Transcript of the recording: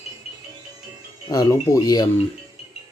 หลวงปู่เอี่ยม